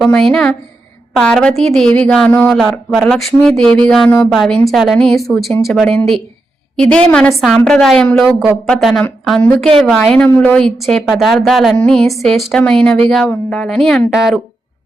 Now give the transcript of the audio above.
రూపమైన పార్వతీదేవిగానో వరలక్ష్మీదేవిగానో భావించాలని సూచించబడింది. ఇదే మన సాంప్రదాయంలో గొప్పతనం. అందుకే వాయనంలో ఇచ్చే పదార్థాలన్నీ శ్రేష్టమైనవిగా ఉండాలని అంటారు.